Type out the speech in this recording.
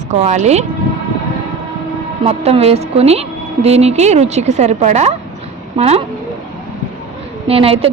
వేసుకోవాలి. మొత్తం వేసుకుని దీనికి రుచికి సరిపడా మనం, నేనైతే.